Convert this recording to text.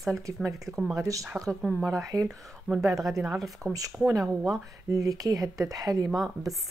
كيف ما قلت لكم ما غاديش نحرق لكم المراحل، ومن بعد غادي نعرفكم شكون هو اللي كيهدد حليمة.